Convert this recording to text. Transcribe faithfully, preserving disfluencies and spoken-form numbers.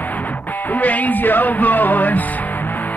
Raise your voice.